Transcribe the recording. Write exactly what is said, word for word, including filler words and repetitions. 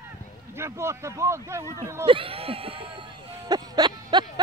Jebote, Bog, gde udari loptu?